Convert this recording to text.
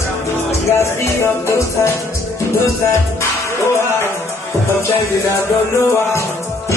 Got speed up, no time, no time. Oh, I'm changing, I don't know why.